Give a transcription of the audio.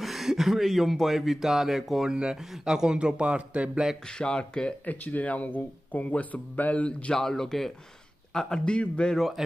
Meglio un po' evitare con la controparte Black Shark e ci teniamo con questo bel giallo che a dir vero è.